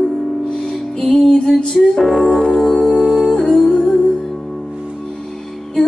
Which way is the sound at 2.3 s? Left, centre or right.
Left.